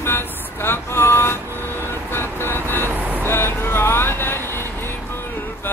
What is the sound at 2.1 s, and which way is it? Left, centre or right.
Music, left.